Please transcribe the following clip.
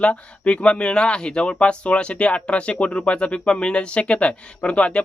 पीक विमा मिळणार आहे. जवळपास 1600 ते 1800 कोटी रुपयाचा पीक विमा मिळण्याची शक्यता आहे, परंतु अद्याप.